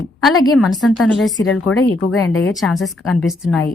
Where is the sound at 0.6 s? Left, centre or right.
Centre.